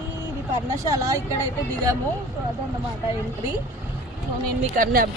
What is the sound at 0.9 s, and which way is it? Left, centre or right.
Speech, right.